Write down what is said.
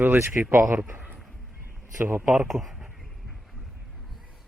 Невеличкий пагорб цього парку.